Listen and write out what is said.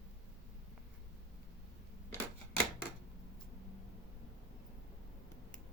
(no speech)